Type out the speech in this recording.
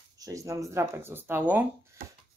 6 nam zdrapek zostało.